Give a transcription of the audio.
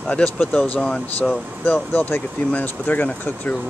I just put those on, so they'll take a few minutes, but they're going to cook through